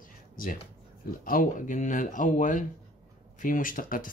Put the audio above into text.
زين، قلنا الأول في مشتقة.